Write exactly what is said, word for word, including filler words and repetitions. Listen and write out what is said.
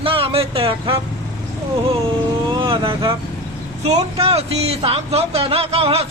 หน้าไม่แตกครับ โอ้โห นะครับ ศูนย์ เก้า สี่ สาม สอง แปด ห้า เก้า ห้า